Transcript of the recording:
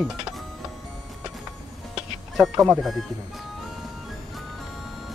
着火までができるんですよ。